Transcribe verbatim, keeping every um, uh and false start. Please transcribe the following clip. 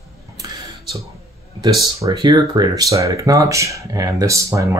So this right here, greater sciatic notch, and this landmark.